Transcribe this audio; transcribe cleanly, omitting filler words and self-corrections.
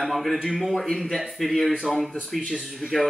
I'm going to do more in-depth videos on the species as we go